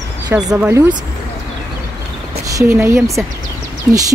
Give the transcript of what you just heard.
Сейчас завалюсь. Щей наемся. Не щи.